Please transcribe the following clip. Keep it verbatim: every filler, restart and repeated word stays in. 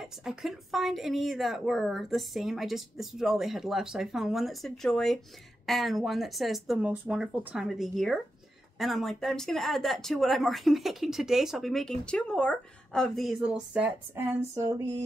I couldn't find any that were the same. I just, this was all they had left. So I found one that said joy and one that says the most wonderful time of the year. And I'm like, I'm just gonna add that to what I'm already making today. So I'll be making two more of these little sets. And so the